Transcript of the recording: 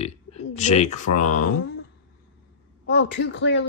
Jake Fromm. Oh, too clearly.